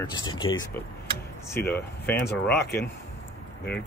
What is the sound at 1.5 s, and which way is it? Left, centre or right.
Speech, centre.